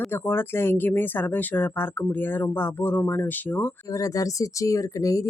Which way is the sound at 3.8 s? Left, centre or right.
Left.